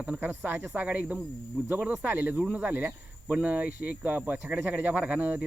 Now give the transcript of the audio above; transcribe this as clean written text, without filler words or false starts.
कारण सहाच्या सहा गाड्या एकदम जबरदस्त आलेल्या, जुळूनच आलेल्या, पण एक छकड्या छकड्याच्या फरकानं ते.